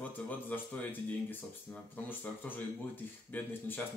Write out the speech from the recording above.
Вот за что эти деньги, собственно. Потому что кто же будет их бедных несчастных